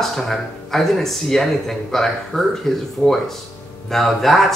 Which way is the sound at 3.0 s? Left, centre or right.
Centre.